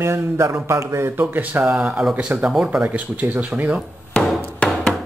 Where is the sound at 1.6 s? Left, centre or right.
Centre.